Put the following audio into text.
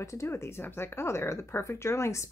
What to do with these. And I was like, oh, they're the perfect journaling.